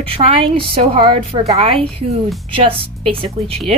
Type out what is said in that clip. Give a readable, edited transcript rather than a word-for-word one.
Trying so hard for a guy who just basically cheated.